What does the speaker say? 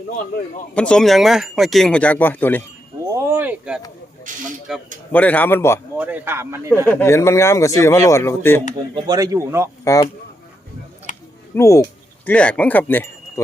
มันสมหยังไหมห้อยกิ่งหัวจักบ่ตัวนี้ โอ้ยก็มันก็ บ่ได้ถามมันบ่ บ่ได้ถามมันนี่นะ เห็นมันงามก็ซื้อมาโลดแล้วติ ผมก็บ่ได้อยู่เนาะ ครับ ลูกแรกมั้งครับนี่